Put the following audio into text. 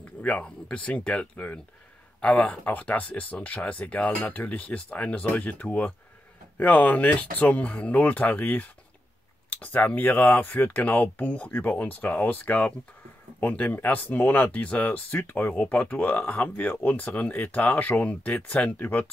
Ja, ein bisschen Geld löhnen. Aber auch das ist uns scheißegal. Natürlich ist eine solche Tour ja nicht zum Nulltarif. Samira führt genau Buch über unsere Ausgaben. Und im ersten Monat dieser Südeuropa-Tour haben wir unseren Etat schon dezent überzogen.